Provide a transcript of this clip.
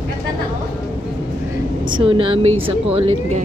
So, na-amaze ako ulit, guys.